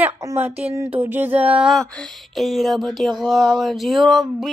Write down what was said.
نعمة تجزى إلا ابتغاء وجه ربه.